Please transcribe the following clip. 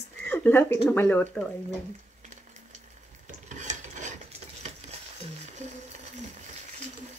Lapit na maluto, I mean.